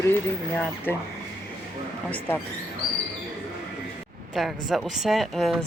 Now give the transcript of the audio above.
Прирівняти. Ось так. Так, за усе.